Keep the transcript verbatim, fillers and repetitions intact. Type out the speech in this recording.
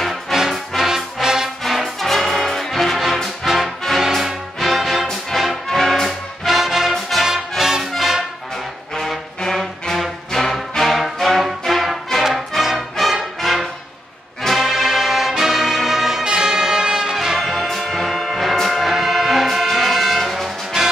(no speech)